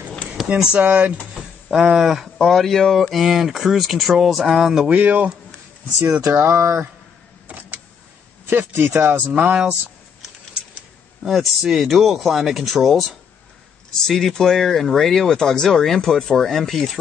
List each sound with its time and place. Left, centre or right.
0.6 s speech: centre
0.8 s speech: right
1.7 s speech: centre
2.4 s speech: centre
4.8 s speech: right
6.4 s speech: right
8.5 s speech: right
9.3 s speech: right
11.2 s speech: centre